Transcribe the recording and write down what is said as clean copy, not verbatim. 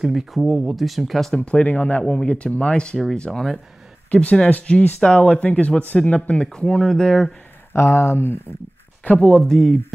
Going to be cool. We'll do some custom plating on that when we get to my series on it. Gibson SG style, I think, is what's sitting up in the corner there. Couple of the